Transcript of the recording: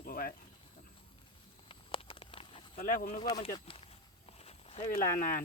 เอาไว้ ตอนแรกผมนึกว่ามันจะ ใช้เวลานาน